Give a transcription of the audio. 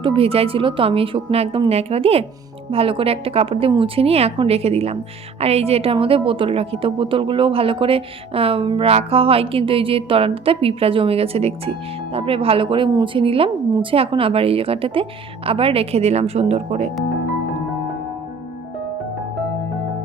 একটু ভেজাই ছিল, তো আমি শুকনো একদম ন্যাকড়া দিয়ে ভালো করে একটা কাপড় দিয়ে মুছে নিয়ে এখন রেখে দিলাম। আর এই যে এটার মধ্যে বোতল রাখি, তো বোতলগুলোও ভালো করে রাখা হয়, কিন্তু এই যে তলাটাতে পিঁপড়া জমে গেছে দেখছি। তারপরে ভালো করে মুছে নিলাম, মুছে এখন আবার এই জায়গাটাতে আবার রেখে দিলাম সুন্দর করে।